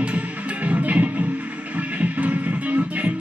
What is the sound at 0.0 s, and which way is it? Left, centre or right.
Music, right.